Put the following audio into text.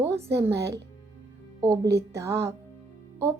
Земель. Облітав,